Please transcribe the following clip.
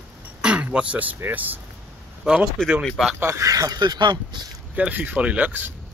What's this space? Well, I must be the only backpacker in Amsterdam. Get a few funny looks.